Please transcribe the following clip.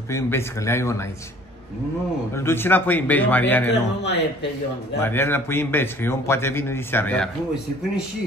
Pui în beci, că le ai Ion aici. Nu, nu. Îl duci înapoi în beci, Mariane, nu. Nu mai e pe Ion. Mariane, îl pui în beci, că Ion poate vine diseară iar. Se pune și.